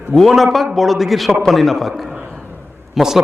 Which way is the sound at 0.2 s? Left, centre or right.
Centre.